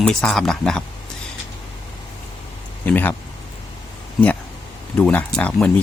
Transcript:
ไม่ทราบนะครับ เห็นไหมครับ เนี่ย ดูนะครับเหมือนมี